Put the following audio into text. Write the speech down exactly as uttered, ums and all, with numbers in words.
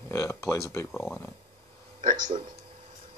uh, plays a big role in it. Excellent.